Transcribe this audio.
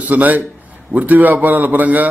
వృత్తి వ్యాపారాల పరంగా.